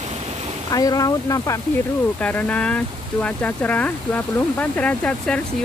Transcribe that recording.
Air laut nampak biru karena cuaca cerah, 24 derajat Celcius.